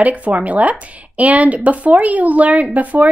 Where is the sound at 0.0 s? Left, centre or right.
Right.